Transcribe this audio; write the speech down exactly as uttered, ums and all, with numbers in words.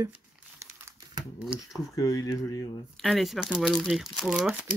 Je trouve qu'il est joli, ouais. Allez, c'est parti, on va l'ouvrir. On va voir ce que